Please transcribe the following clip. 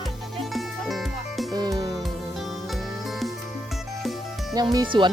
เออ ยังมีสวน